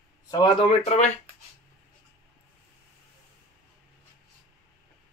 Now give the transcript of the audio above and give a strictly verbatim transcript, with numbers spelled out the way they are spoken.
सवा दो मीटर में।